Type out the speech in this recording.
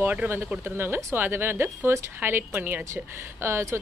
Border வந்து கொடுத்துருந்தாங்க. So அதை வந்து ஃபர்ஸ்ட் ஹைலைட் பண்ணியாச்சு. ஸோ.